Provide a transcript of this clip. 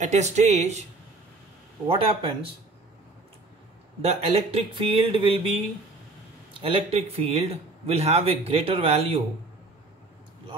At a stage, what happens? The electric field will have a greater value.